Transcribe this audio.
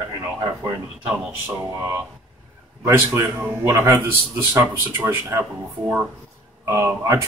halfway into the tunnel. So basically, when I've had this type of situation happen before, I